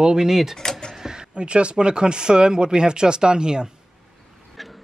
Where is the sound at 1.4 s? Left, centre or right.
Right.